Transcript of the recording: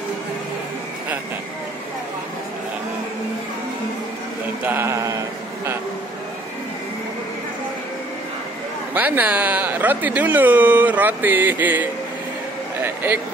Dadah. Mana? Roti dulu, roti.